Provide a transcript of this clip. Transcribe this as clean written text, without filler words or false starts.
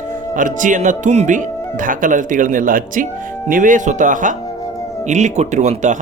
ಅರ್ಜಿಯನ್ನು ತುಂಬಿ ದಾಖಲಾತಿಗಳನ್ನೆಲ್ಲ ಹಚ್ಚಿ ನೀವೇ ಸ್ವತಃ ಇಲ್ಲಿ ಕೊಟ್ಟಿರುವಂತಹ.